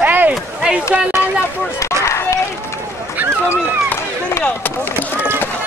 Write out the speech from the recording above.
Hey, you trying to line up for a spot, hey? You feel me? Video.